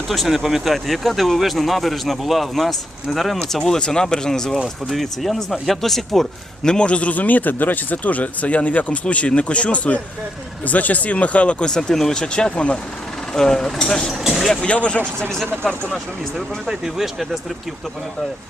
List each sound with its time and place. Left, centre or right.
0.1 s speech: centre
3.7 s speech: centre
6.7 s a man's voice: left
14.1 s speech: centre
14.6 s a man's voice: left
15.3 s speech: centre
16.6 s speech: centre